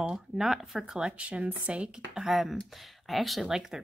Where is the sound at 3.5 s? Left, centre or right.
Centre.